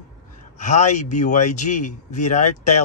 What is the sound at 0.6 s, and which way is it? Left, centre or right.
Speech, left.